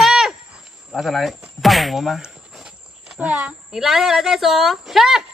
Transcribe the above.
拉上来放了我们吗？对啊，你拉下来再说。去。